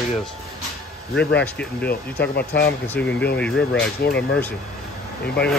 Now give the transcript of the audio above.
It is. Rib racks getting built. You talk about time consuming building these rib racks. Lord have mercy. Anybody want